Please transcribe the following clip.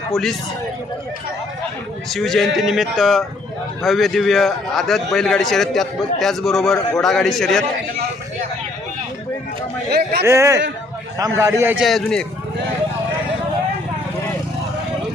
Police शिवजयंतीनिमित्त भव्य दिव्य आदत बैलगाडी शर्यत, त्याचबरोबर घोडागाडी शर्यत. ए ए, थांब, गाडी यायची आहे अजून एक.